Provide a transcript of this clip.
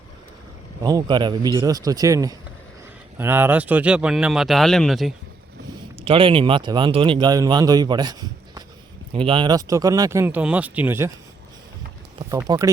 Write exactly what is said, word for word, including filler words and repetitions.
શું કરે હવે, બીજો રસ્તો છે નહીં. અને આ રસ્તો છે પણ એના માથે હાલે એમ નથી, ચડે નહીં માથે, વાંધો નહીં, ગાયોને વાંધો એ પડે. અહીંયા રસ્તો કરી નાખ્યો ને તો મસ્તીનો છે. પટ્ટો પકડી.